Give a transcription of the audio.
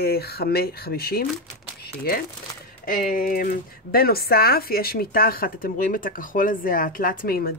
50, שיהיה. בנוסף, יש מתחת, אתם רואים את הכחול הזה, התלת מימדי.